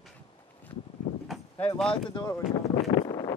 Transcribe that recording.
Hey, lock the door when you're.